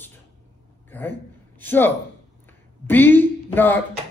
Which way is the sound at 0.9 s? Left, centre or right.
Centre.